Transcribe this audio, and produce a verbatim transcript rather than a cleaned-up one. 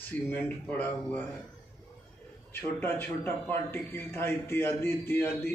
Cement पड़ा हुआ है, छोटा छोटा पार्टिकल था, इत्यादि इत्यादि।